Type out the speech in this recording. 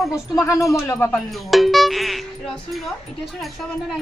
বস্তু মাখানো মই ল'ব পাৰিলো হয়। ৰচোন ৰ, এতিয়াচোন ৰক্ষা বন্ধন।